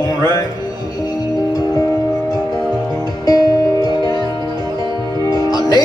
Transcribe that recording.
Rain.